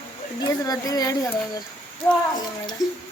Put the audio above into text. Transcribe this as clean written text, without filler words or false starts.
DSLR থেকে ready হবে আমাদের ক্যামেরাটা।